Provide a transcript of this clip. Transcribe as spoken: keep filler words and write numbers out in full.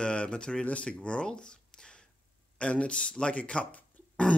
The materialistic world, and it's like a cup.